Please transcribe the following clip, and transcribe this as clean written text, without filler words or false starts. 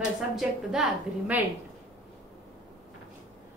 Subject to the agreement.